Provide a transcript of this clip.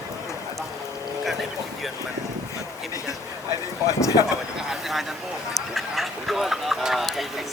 การเล่นทีมเยือนมันเก็บยาก ผมเชื่อว่าคงเป็น